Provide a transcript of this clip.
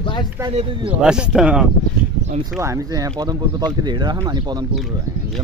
अनि सो हामी चाहिँ यहाँ पदमपुरको तलतिर हिँडिरहेछौँ। अनि पदमपुर।